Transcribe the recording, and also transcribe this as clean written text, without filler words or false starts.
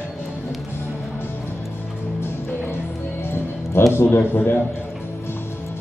Hustle there, Cordell.